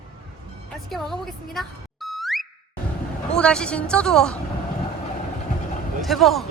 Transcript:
맛있게 먹어보겠습니다. 오, 날씨 진짜 좋아. 대박.